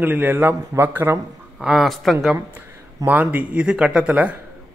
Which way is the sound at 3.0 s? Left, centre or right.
Right.